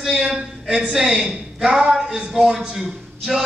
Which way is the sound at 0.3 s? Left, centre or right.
Centre.